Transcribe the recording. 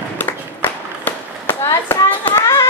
Godt, Sara!